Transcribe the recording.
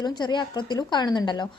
ചെറിയ അക്കത്തിലും കാണുന്നുണ്ടല്ലോ.